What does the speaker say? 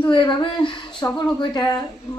কিন্তু এভাবে সফল হোক এটা।